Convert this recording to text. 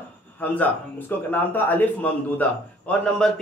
हमजा, उसको नाम था अलिफ ममदूदा। और नंबर